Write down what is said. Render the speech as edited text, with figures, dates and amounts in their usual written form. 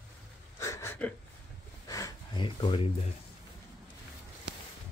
I ain't going in there.